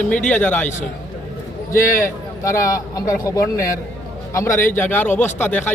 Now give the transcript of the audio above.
Media যারা আইছে যে তারা আমরা খবর নের, আমরা এই জায়গার অবস্থা দেখাই।